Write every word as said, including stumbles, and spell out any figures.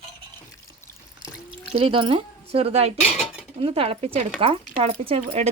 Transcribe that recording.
ഇതിലിതൊന്ന് ചെറുതായിട്ട് ഒന്ന് തിളപ്പിച്ചെടുക്കാം. തിളപ്പിച്ച്.